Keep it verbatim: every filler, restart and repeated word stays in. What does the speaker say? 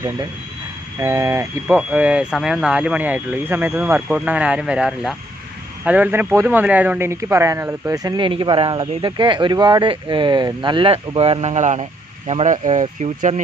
ഉണ്ട്. ഇപ്പോൾ സമയം നാല് മണിയായിട്ടുള്ളൂ. ഈ സമയത്തൊന്നും വർക്കൗട്ടിന് അങ്ങനെ ആരും വരാറില്ല. അതുപോലെ തന്നെ പൊതു മുതലായതുകൊണ്ട് എനിക്ക് പറയാനുള്ളത്, പേഴ്സണലി എനിക്ക് പറയാനുള്ളത്, ഇതൊക്കെ ഒരുപാട് നല്ല ഉപകരണങ്ങളാണ് നമ്മുടെ ഫ്യൂച്ചറിന്.